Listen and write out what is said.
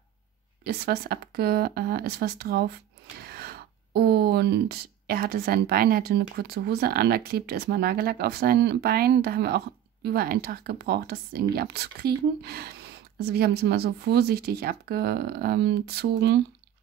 Ist was drauf. Und er hatte sein Bein, er hatte eine kurze Hose an, da klebte erstmal Nagellack auf sein Bein. Da haben wir auch über einen Tag gebraucht, das irgendwie abzukriegen. Also wir haben es immer so vorsichtig abgezogen.